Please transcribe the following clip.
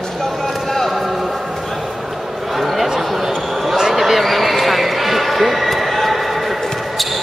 Por ahí te pido que me guste sano. ¿Qué?